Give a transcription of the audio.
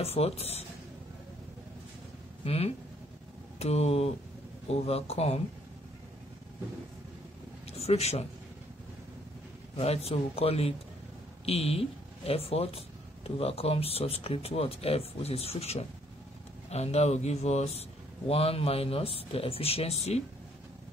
Effort to overcome friction, right? So we'll call it E, effort to overcome subscript what? F, which is friction, and that will give us 1 minus the efficiency.